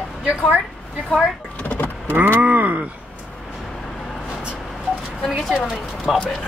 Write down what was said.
Your card? Your card? Let me get your lemonade. My bad.